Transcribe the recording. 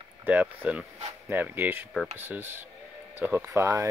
Depth and navigation purposes. It's a hook 5.